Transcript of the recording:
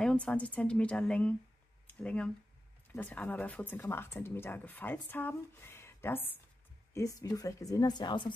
23 cm Länge, das wir einmal bei 14,8 cm gefalzt haben. Das ist, wie du vielleicht gesehen hast, ja.